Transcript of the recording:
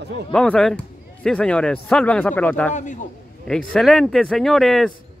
Vamos a ver. Sí, señores, salvan esa pelota. Excelente, señores.